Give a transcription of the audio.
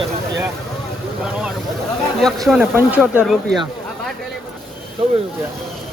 175 રૂપિયા. 24 રૂપિયા.